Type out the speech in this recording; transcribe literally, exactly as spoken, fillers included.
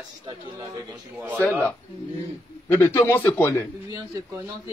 Celle-là. Mais, mais tout le monde se connaît. Oui, on se connaît. On.